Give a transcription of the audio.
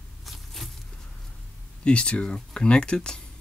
These two are connected.